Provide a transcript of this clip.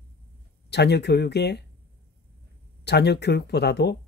자녀 교육보다도